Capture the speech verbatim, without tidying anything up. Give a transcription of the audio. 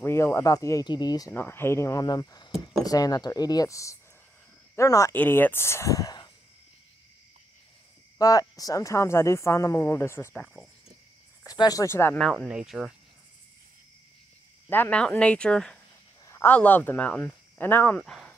Real about the A T Vs and not hating on them and saying that they're idiots. They're not idiots. But sometimes I do find them a little disrespectful. Especially to that mountain nature. That mountain nature, I love the mountain. And now I'm...